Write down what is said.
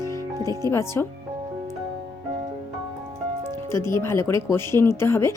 তো দেখতেই পাচ্ছ, তো দিয়ে ভালো করে কষিয়ে নিতে হবে।